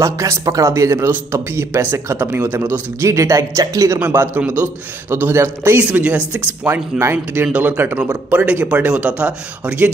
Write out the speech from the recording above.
Cash पकड़ा दिया जाए मेरे दोस्त, तब भी ये पैसे खत्म नहीं होते मेरे दोस्त। ये डेटा एग्जैक्टली अगर मैं बात करूं मेरे दोस्त तो 2023 में जो है 6.9 ट्रिलियन डॉलर का turnover per day के पर डे होता था और ये।